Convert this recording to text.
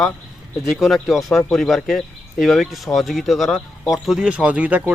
যে কোনো একটি অসহায় পরিবারকে এইভাবে একটু সহযোগিতা করা, অর্থ দিয়ে সহযোগিতা।